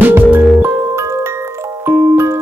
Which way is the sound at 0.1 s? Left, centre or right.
Right.